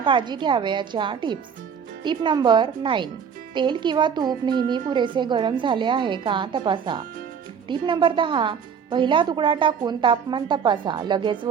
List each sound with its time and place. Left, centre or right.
0.0 s speech: centre